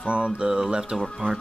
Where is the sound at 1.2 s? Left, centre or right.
Right.